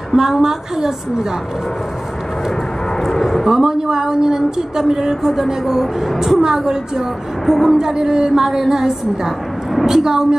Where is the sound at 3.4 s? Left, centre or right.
Centre.